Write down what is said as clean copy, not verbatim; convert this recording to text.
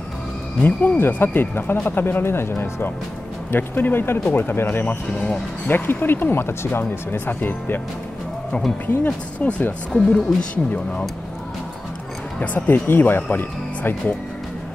日本ではサテーってなかなか食べられないじゃないですか。焼き鳥は至る所で食べられますけども、焼き鳥ともまた違うんですよね、サテーって。このピーナッツソースがすこぶる美味しいんだよな。いや、サテーいいわ、やっぱり最高。